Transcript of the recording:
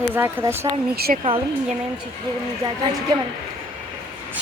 Arkadaşlar, milkshake aldım. Yemeğimi çekelim derken çekemedim.